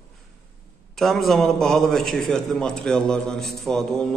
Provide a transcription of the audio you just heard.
Təmir zamanı bahalı və keyfiyyətli materiallardan istifadə olunub.